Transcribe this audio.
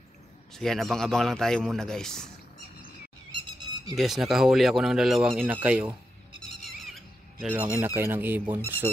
So yan, abang-abang lang tayo muna guys. Guys, nakahuli ako ng dalawang inakay oh. Dalawang inakay ng ibon. So